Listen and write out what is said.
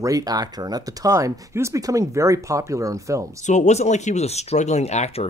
Great actor, and at the time, he was becoming very popular in films. So it wasn't like he was a struggling actor.